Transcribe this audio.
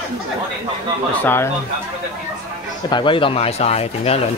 食晒啦！啲排骨呢檔賣晒，剩低一兩。